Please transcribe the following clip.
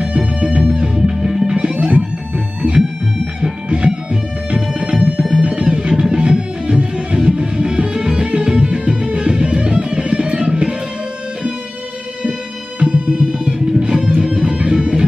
(no speech)